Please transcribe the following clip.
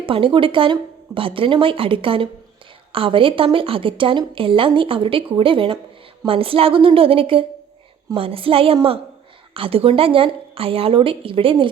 പണി കൊടുക്കാനും ഭദ്രനുമായി അടുക്കാനും അവരെ തമ്മിൽ അകറ്റാനും എല്ലാം നീ അവരുടെ കൂടെ വേണം. മനസ്സിലാകുന്നുണ്ടോ നിനക്ക്? മനസ്സിലായി അമ്മ. അതുകൊണ്ടാ ഞാൻ അയാളോട് ഇവിടെ.